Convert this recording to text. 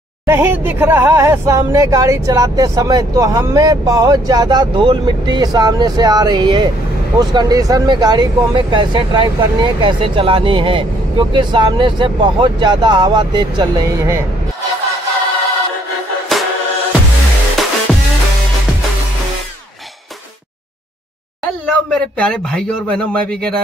नहीं दिख रहा है सामने गाड़ी चलाते समय, तो हमें बहुत ज़्यादा धूल मिट्टी सामने से आ रही है। उस कंडीशन में गाड़ी को हमें कैसे ड्राइव करनी है, कैसे चलानी है, क्योंकि सामने से बहुत ज़्यादा हवा तेज चल रही है। हेलो मेरे प्यारे भाई और बहनों, मैं भी